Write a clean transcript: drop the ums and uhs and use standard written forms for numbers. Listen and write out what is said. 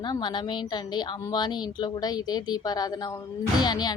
మనమేంటండి, అంబానీ ఇంట్లో కూడా ఇదే దీపారాధన ఉంది అని.